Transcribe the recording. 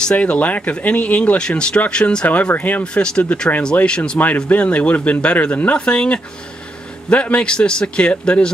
Say the lack of any English instructions, however ham-fisted the translations might have been, they would have been better than nothing. That makes this a kit that is